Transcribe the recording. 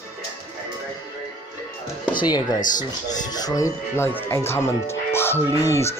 So yeah guys, subscribe, like and comment, please.